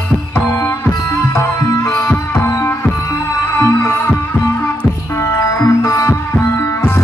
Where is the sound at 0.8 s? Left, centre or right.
Left.